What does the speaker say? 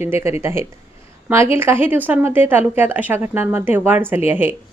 शिंदे करीत आहेत. मागील काही दिवसांमध्ये तालुक्यात अशा घटनांमध्ये वाढ झाली आहे.